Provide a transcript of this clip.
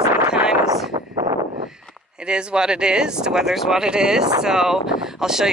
Sometimes it is what it is. The weather's what it is. So I'll show you.